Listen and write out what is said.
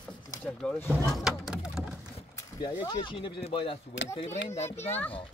بیا، یکی یکی اینو بزنی باید دستو بریم. سری بریم در بزن. ها.